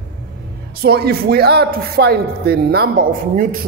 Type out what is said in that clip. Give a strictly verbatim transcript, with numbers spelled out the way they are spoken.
So if we are to find the number of neutrons,